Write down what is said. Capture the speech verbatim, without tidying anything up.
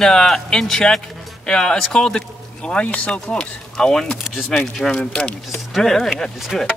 Uh, in check. Uh, it's called the. Why are you so close? I want just make sure I'm in frame. Just do it. Yeah, just do it.